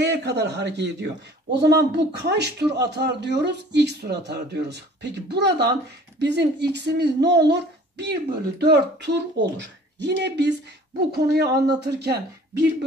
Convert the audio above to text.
Kadar hareket ediyor. O zaman bu kaç tur atar diyoruz? X tur atar diyoruz. Peki buradan bizim x'imiz ne olur? 1 bölü 4 tur olur. Yine biz bu konuyu anlatırken 1